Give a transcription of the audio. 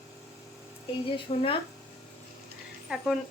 এই যে সোনা এখন।